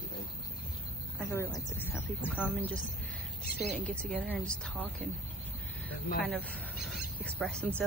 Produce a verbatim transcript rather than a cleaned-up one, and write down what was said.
I really like this, how people come and just sit and get together and just talk and kind of express themselves.